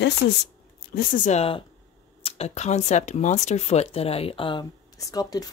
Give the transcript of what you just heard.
This is a concept monster foot that I sculpted.